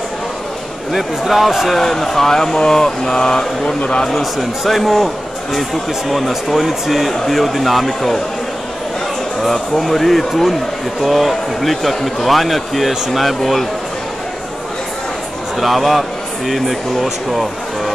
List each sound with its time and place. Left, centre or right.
0.9 s a man's voice: centre
1.7 s speech: centre; by 3.7 s left
4.1 s a man's voice: centre
9.5 s a man's voice: centre
15.6 s a man's voice: centre